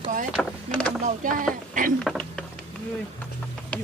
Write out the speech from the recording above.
Coi, nhưng mà đầu cho.